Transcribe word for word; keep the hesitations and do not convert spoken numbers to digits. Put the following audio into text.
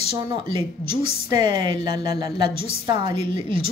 Sono le giuste, la, la, la, la giusta, il, il